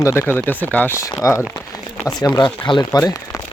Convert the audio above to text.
দেখা যাইতেছে ঘাস। আর আজকে আমরা খালের পাড়ে।